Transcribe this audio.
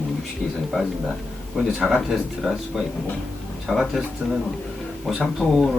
60개 이상이 빠진다. 그건 이제 자가 테스트를 할 수가 있고, 자가 테스트는 뭐 샴푸를